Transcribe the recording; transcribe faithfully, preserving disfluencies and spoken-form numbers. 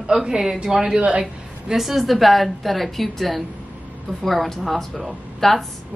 Okay, do you wanna do like, this is the bed that I puked in before I went to the hospital. That's